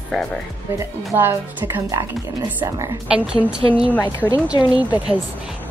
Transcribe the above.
Forever. Would love to come back again this summer and continue my coding journey because